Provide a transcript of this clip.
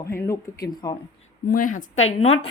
ให้ลุกไปกิ๋นข้าว เมื่อยหาแต่งนอน